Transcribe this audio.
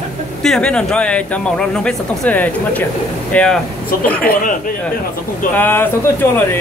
Twb yog peb nrog nrov cov maum no noog peb xov tooj xwb tsis muaj tsi. Xov tooj cua na, xov tooj cua los.